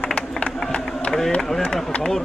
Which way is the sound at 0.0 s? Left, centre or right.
Left.